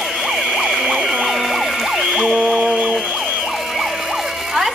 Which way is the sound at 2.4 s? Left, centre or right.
Centre.